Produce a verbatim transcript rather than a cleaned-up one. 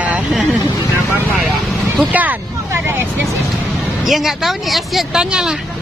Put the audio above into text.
Parma ya? Bukan. Kok nggak ada esnya sih? Ya nggak tahu nih esnya, tanyalah.